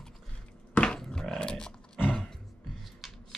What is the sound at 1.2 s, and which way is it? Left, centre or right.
Dog, centre.